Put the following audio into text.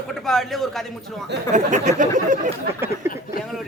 குட்டப்பாடிலே ஒரு கதை முடிச்சிடுவான். எங்களோட.